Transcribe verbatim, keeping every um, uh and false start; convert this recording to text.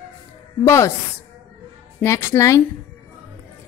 Bus. Next line.